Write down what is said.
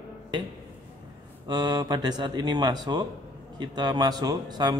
Pada saat ini masuk, kita masuk.